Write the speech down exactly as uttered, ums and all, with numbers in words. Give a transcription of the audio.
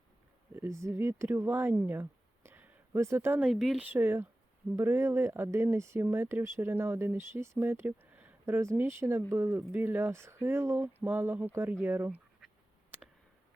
Звітрювання. Висота найбільшої брили один і сім метрів, ширина один і шість метрів, розміщена біля схилу малого кар'єру.